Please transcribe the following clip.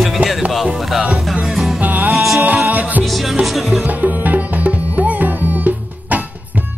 見てやればまた。道を歩けば見知らぬ人々。